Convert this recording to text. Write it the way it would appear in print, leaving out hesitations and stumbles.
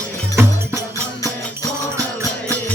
બ્રજ મને કોણ લઈ?